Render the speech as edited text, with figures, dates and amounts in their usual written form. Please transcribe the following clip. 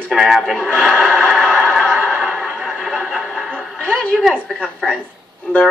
Gonna happen. How did you guys become friends? There.